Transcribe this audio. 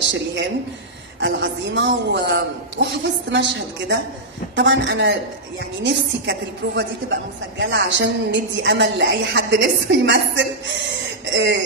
شريهان العظيمة، وحفظت مشهد كده. طبعا أنا يعني نفسي كانت البروفا دي تبقى مسجله عشان ندي أمل لأي حد نفسه يمثل.